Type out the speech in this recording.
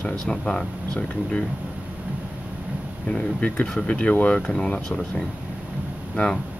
So it's not bad. So it can do, you know, it'd be good for video work and all that sort of thing. Now,